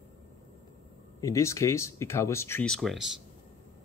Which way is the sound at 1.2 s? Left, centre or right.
Centre.